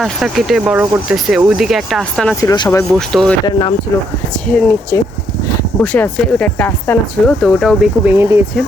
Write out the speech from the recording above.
রাস্তা কেটে বড় করতেছে। ওইদিকে একটা আস্তানা ছিল, সবাই বসতো, এটার নাম ছিল নিচে বসে আছে, ওটা একটা আস্তানা ছিল, তো ওটাও বেকু ভেঙে দিয়েছে।